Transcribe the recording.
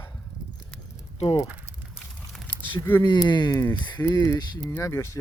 또 지금이 3시냐 몇 시?